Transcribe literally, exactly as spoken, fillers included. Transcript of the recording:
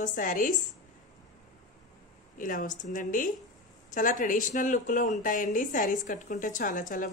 శారీస్ ఇలా వస్తుందండి. చాలా ట్రెడిషనల్ లుక్లో ఉంటాయండి శారీస్ కట్టుకుంటే చాలా చాలా.